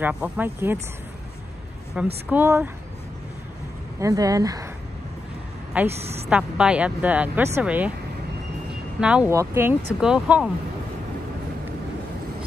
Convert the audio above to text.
Drop off my kids from school, and then I stopped by at the grocery. Now walking to go home.